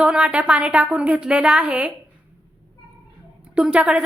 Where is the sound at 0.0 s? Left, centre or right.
Centre.